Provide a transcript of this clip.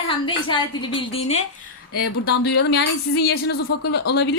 Hem de işaret dili bildiğini buradan duyuralım. Yani sizin yaşınız ufak olabilir.